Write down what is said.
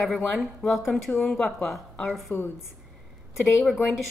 Everyone, welcome to Onkwehkwe, our foods. Today we're going to